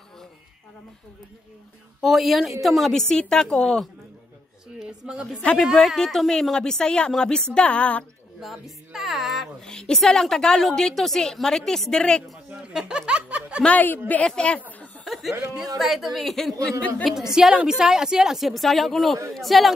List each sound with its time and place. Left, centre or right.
2.0 s a woman's voice: centre
5.0 s a woman's voice: centre
8.4 s a woman's voice: centre
9.7 s a woman's voice: centre
12.4 s speech: centre
13.6 s a woman's voice: centre
15.1 s chuckle: centre
15.8 s a woman's voice: centre